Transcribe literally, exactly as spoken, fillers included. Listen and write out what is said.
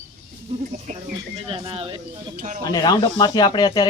અને રાઉન્ડ અપમાંથી આપણે અત્યારે.